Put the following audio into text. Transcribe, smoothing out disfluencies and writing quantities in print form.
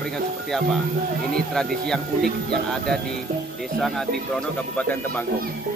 Ringan seperti apa? Ini tradisi yang unik yang ada di Desa Ngadiprono, Kabupaten Temanggung.